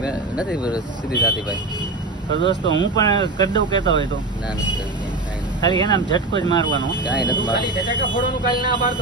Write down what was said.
નથી સીધી થતી ભાઈ. તો દોસ્તો, હું પણ કરી દઉં કહેતા હોય તો. ના, નથી કરવી, કાંઈ નથી. ખાલી એના આમ ઝટકો જ મારવાનો. કાંઈ નથી મારવાનું. ફોડવાનું કાલે ના પાડતો.